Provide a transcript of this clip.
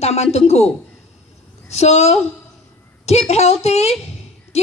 Taman Tunku. So, keep healthy.